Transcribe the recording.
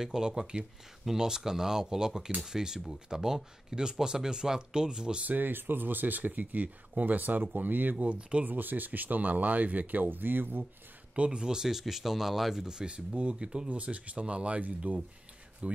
Coloco aqui no nosso canal, coloco aqui no Facebook, tá bom? Que Deus possa abençoar todos vocês que aqui que conversaram comigo, todos vocês que estão na live aqui ao vivo, todos vocês que estão na live do Facebook, todos vocês que estão na live do